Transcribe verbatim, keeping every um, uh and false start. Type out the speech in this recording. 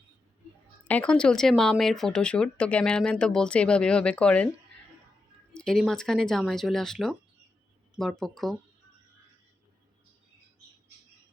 এখন চলছে মা মেয়ের ফটোশ্যুট। তো ক্যামেরাম্যান তো বলছে এভাবে এভাবে করেন। এরই মাঝখানে জামাই চলে আসলো, বরপক্ষ।